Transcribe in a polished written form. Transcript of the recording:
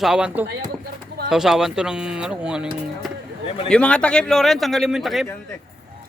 Sausawan to. Sausawan to ng ano kung ano yung mga takip, Lawrence, tanggalin mo yung takip.